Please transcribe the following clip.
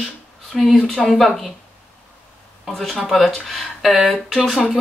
W sumie nie zwróciłam uwagi. O, zaczyna padać. Czy już są takie